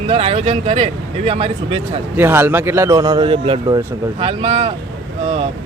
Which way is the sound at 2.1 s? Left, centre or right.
Centre.